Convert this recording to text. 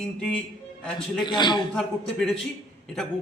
তিনটি ছেলেকে আমরা উদ্ধার করতে পেরেছি। এটা।